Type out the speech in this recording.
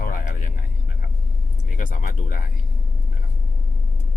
ท่าไหร่อะไรยังไงนะครับอันนี้ก็สามารถดูได้ นะครับ